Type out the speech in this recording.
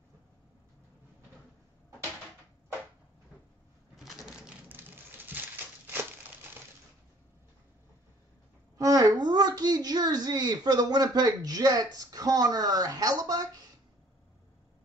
All right, rookie jersey for the Winnipeg Jets, Connor Hellebuyck.